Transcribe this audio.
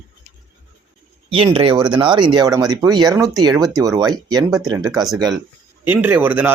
இன்றைய ஒரு தினார் இந்தியாவோட மதிப்பு 271 ரூபாய் 82 காசுகள். இன்றைய ஒரு தினார்.